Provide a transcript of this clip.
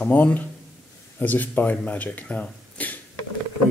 Come on, as if by magic. Now,